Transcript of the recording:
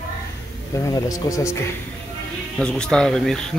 Era una de las cosas que nos gustaba venir.